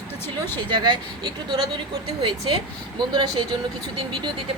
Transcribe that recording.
ছিল, সেই জায়গায় একটু দৌড়াদৌড়ি করতে হয়েছে বন্ধুরা, সেই জন্য কিছুদিন ভিডিও দিতে।